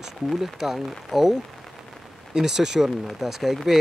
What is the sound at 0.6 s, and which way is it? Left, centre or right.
Speech, centre.